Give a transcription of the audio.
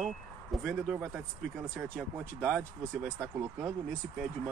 O vendedor vai estar te explicando certinho a quantidade que você vai estar colocando nesse pé de